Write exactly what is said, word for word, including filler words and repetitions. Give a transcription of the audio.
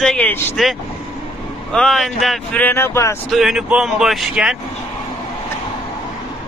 Geçti. O aniden frene bastı önü bomboşken.